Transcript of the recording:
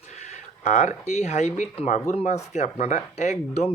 আর এই হাইব্রিড মাগুর মাছকে আপনারা একদম